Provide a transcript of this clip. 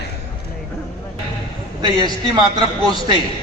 तर ST मात्र पोचते.